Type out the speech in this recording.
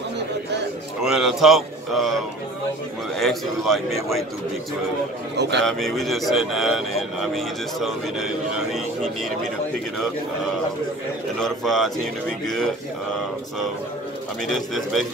Well, the talk was actually like midway through Big 12. Okay. I mean, we just sat down and, I mean, he just told me that, you know, he needed me to pick it up in order for our team to be good. So, I mean, this basically.